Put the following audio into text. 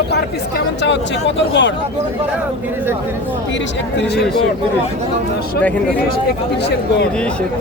Per piece কেমন চা হচ্ছে? কত গড়? 30-31-এর গড়। দেখেন। 30-31-এর গড়। 30।